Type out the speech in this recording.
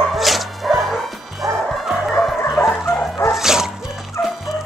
(no speech)